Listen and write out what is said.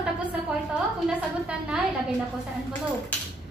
Tapos na po ito. Kung nasagutan na, ilagay na po sa envelope.